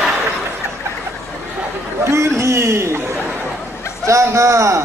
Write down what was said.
Tuhni caang hnga.